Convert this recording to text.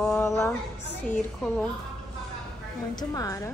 Bola, círculo. Muito mara.